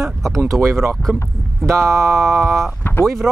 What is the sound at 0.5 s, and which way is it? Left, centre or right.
Speech, right.